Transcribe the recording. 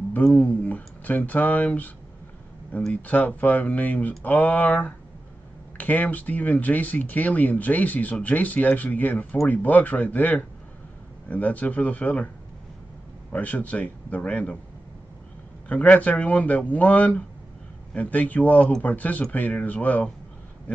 Boom. 10 times. And the top 5 names are Cam, Steven, JC, Kaylee, and JC. So JC actually getting $40 right there. And that's it for the filler. Or I should say the random. Congrats everyone that won. And thank you all who participated as well.